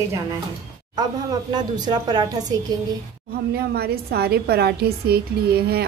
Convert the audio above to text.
जाना है। अब हम अपना दूसरा पराठा सेकेंगे। हमने हमारे सारे पराठे सेक लिए हैं।